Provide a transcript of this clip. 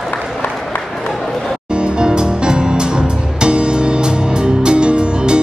(no speech)